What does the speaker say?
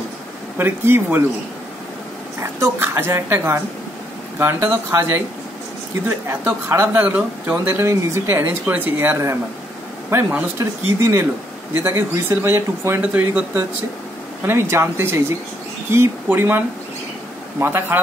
মানে কি বলবো, এত খাজা একটা গান, গানটা তো খাজাই, কিন্তু এত খারাপ লাগলো যখন দেখলাম এই মিউজিকটা অ্যারেঞ্জ করেছে এ আর রহমান। মানে মানুষটার কী দিন এলো যে তাকে হুইসেল বাজা 2.0 তৈরি করতে হচ্ছে। মানে আমি জানতে চাই যে কি পরিমাণ মাথা খারাপ।